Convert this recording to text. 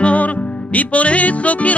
Y por eso quiero.